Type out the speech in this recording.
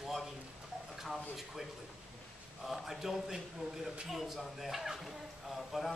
Logging accomplished quickly. I don't think we'll get appeals on that. But on